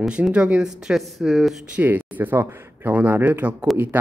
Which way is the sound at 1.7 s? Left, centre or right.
Right.